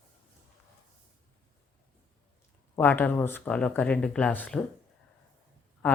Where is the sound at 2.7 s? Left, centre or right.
Centre.